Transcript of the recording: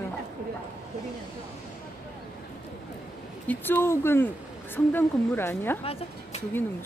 이쪽은 성당 건물 아니야? 맞아. 저기는.